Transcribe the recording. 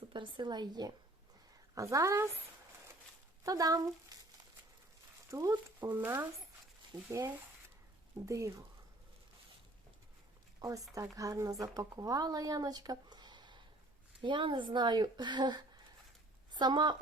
Суперсила є. А зараз, та-дам! Тут у нас є диво. Ось так гарно запакувала Яночка. Я не знаю, сама.